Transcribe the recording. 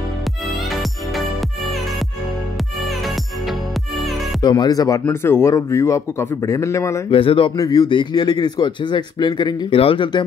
तो हमारे इस अपार्टमेंट से ओवरऑल व्यू आपको काफी बढ़िया मिलने वाला है। वैसे तो आपने व्यू देख लिया, लेकिन इसको अच्छे से एक्सप्लेन करेंगे। फिलहाल चलते हैं।